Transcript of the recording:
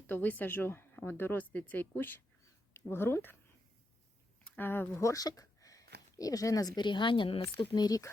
То висаджу дорослий цей кущ в ґрунт, в горшик і вже на зберігання на наступний рік.